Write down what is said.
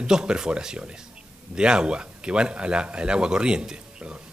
Dos perforaciones de agua que van al agua corriente. Perdón.